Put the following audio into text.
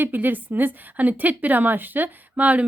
Bilirsiniz. Hani tedbir amaçlı malum.